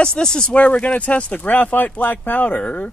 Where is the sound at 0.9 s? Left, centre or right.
Left.